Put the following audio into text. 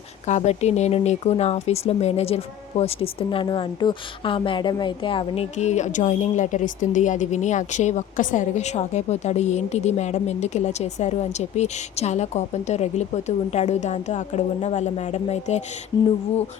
కాబట్టి నేను నీకు నా ఆఫీస్లో మేనేజర్ పోస్ట్ ఇస్తున్నాను అంటూ ఆ మేడం అయితే అవనికి జాయినింగ్ లెటర్ ఇస్తుంది. అది విని అక్షయ్ ఒక్కసారిగా షాక్ అయిపోతాడు. ఏంటిది మేడం, ఎందుకు ఇలా చేశారు అని చెప్పి చాలా కోపంతో రగిలిపోతూ ఉంటాడు. దాంతో అక్కడ ఉన్న వాళ్ళ మేడం అయితే నువ్వు